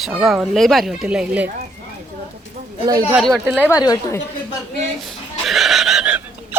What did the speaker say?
गावात लय भारी वाटते, लय लय लय भारी वाटते, लय भारी वाटते.